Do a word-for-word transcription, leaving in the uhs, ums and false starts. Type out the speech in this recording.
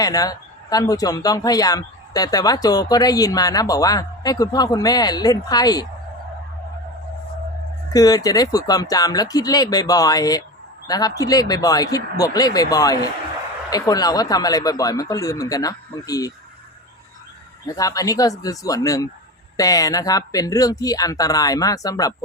นะท่านผู้ชมต้องพยายาม แต่แต่ว่าโจก็ได้ยินมานะ บอกว่าให้คุณพ่อคุณแม่เล่นไพ่ คือจะได้ฝึกความจำแล้วคิดเลขบ่อยๆนะครับ คิดเลขบ่อยๆ คิดบวกเลขบ่อยๆไอ้คนเราก็ทำอะไรบ่อยๆ มันก็ลืมเหมือนกันเนาะบางที นะครับ อันนี้ก็คือส่วนหนึ่งแต่นะครับเป็นเรื่องที่อันตรายมากสำหรับ